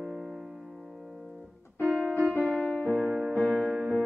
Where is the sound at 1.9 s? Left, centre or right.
Right.